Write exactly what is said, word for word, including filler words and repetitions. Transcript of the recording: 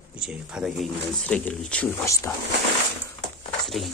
이제 바닥에 있는 쓰레기를 치울 것이다. 쓰레기.